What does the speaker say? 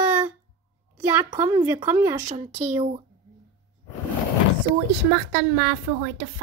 Ja, komm, wir kommen ja schon, Theo. So, ich mach dann mal für heute.